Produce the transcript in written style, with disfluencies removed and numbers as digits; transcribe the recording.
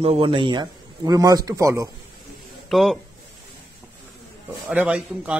वो नहीं है, we must follow. तो अरे भाई तुम कहाँ।